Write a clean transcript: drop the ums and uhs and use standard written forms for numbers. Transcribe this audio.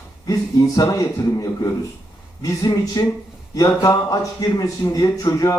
Biz insana yatırım yapıyoruz. Bizim için yatağa aç girmesin diye çocuğa